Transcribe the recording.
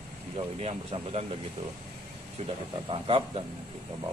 Sejauh ini yang bersangkutan begitu sudah kita tangkap dan kita bawa.